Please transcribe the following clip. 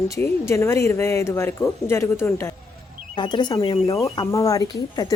నుంచి జనవరి 25 వరకు జరుగుతుంటాయి. జాతర సమయంలో అమ్మవారికి ప్రతి